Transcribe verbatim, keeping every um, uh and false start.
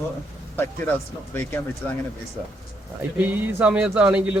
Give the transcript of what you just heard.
പറ്റിയൊരവസരം ഉപയോഗിക്കാൻ വെച്ചത്, അങ്ങനെ ഉപയോഗിച്ചതാണ്. ഇപ്പൊ ഈ സമയത്താണെങ്കിലും.